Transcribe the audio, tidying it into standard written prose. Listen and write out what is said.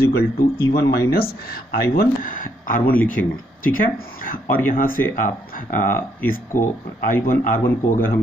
Equal to E1 minus I1 R1 लिखेंगे, ठीक है। और यहाँ से आप इसको I1 R1 को अगर हम